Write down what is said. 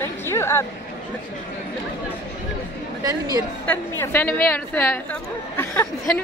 Thank you. Tanemmirt. Tanemmirt. Tanemmirt.